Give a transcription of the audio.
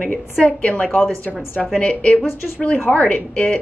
Get sick and like all this different stuff. And it was just really hard. It